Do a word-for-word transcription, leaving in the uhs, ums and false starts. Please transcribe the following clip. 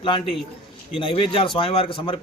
ఇట్లాంటి ఈ నైవేద్యాలు స్వామివారికి సమర్ప.